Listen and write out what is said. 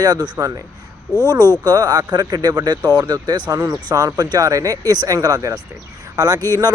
جاں دشمن نیں، اوہ لوک آخر کڈے وڈے طور دے اتے سانوں نقصان پہنچا رہے نیں اس اینگلاں دے رستے۔ حالانکہ ایہناں۔